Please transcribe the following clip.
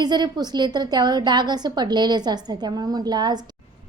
जरी पुसले तर त्यावर डाग असे पडलेलेच असतात. त्यामुळे म्हटलं आज.